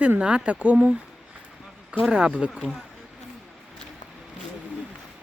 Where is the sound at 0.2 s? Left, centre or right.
Centre.